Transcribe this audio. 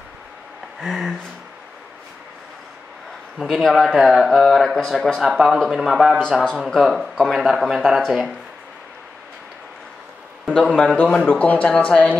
Mungkin kalau ada request-request apa untuk minum apa bisa langsung ke komentar-komentar aja ya. Untuk membantu mendukung channel saya ini.